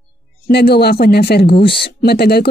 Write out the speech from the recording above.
Nagawa ko na, Fergus. Matagal ko